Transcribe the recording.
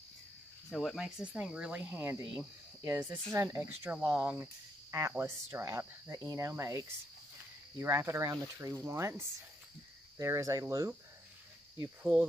So what makes this thing really handy is this is an extra long Atlas strap that Eno makes. You wrap it around the tree once. There is a loop. You pull